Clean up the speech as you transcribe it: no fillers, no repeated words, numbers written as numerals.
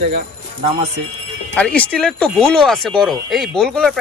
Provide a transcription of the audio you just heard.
টাকা দাম আছে। আর স্টিলের তো বোলও আছে বড়, এই বোলগুলোর।